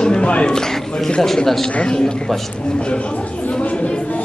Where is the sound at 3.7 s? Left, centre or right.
Left.